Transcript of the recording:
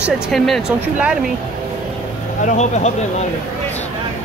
Said 10 minutes. Don't you lie to me. I hope they didn't lie to me.